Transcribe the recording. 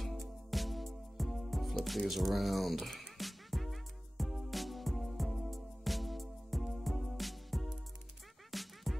Flip these around.